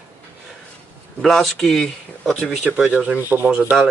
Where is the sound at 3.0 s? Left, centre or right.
Centre.